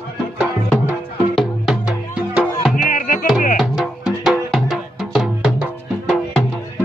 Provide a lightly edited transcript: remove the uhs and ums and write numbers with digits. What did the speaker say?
مڱڻيار ڌڪو پيو.